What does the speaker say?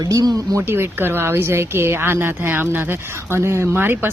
Demotivate કરવા આવી જાય કે આ ના થાય, આમ ના થાય અને મારી પાસે.